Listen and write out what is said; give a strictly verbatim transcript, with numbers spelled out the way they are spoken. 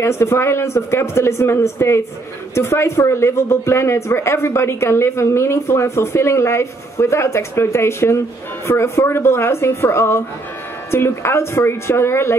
Against the violence of capitalism and the state, to fight for a livable planet where everybody can live a meaningful and fulfilling life without exploitation, for affordable housing for all, to look out for each other like